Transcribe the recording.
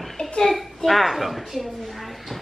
It's addicted to.